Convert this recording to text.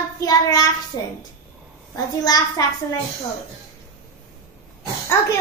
The other accent. That's the last accent I closed. Okay.